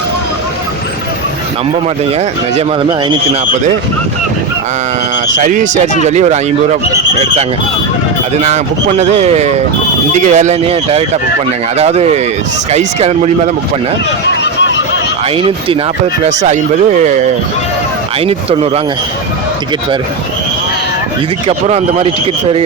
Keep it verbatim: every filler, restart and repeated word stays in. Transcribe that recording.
நம்ப மாட்டீங்க, நிஜமாலுமே ஐநூற்றி நாற்பது. சர்வீஸ் சார்ஜ்னு சொல்லி ஒரு ஐம்பது ரூபா எடுத்தாங்க. அது நான் புக் பண்ணது இண்டிகோ ஏர்லைனே டைரெக்டாக புக் பண்ணேங்க. அதாவது ஸ்கை ஸ்கேனர் மூலியமாக தான் புக் பண்ணேன். ஐநூற்றி நாற்பது ப்ளஸ் ஐம்பது, ஐநூற்றி தொண்ணூறுவாங்க டிக்கெட் ஃபேரு. இதுக்கப்புறம் அந்த மாதிரி டிக்கெட் ஃபேரு.